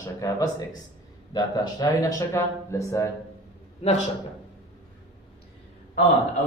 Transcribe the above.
نەخشەکە بەس X، داتاشراوی نەخشەکە لەسەر نەخشەکە. ئەوان.